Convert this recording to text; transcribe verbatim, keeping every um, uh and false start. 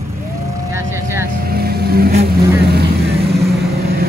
Yes, yes, yes.